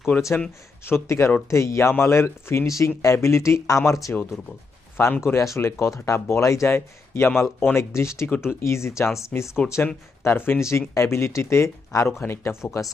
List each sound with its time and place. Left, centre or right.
0.1 s speech: centre
0.9 s speech: left
5.2 s speech: left
10.2 s speech: left
10.6 s speech: left
12.8 s speech: left